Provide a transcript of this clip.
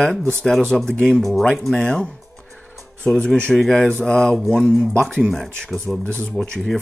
The status of the game right now. So this is going to show you guys one boxing match, because this is what you're here.